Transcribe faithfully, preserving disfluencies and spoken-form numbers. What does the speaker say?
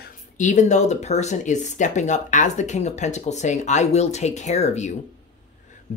Even though the person is stepping up as the King of Pentacles saying, I will take care of you,